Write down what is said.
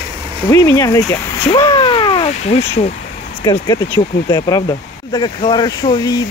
Вы меня, знаете, чувак, вы шо? Скажет, это чокнутая, правда? Да как хорошо видно.